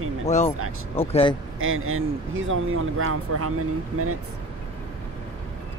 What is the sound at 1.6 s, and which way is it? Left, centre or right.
A man's voice, right.